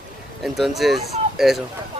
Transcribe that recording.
Entonces, eso.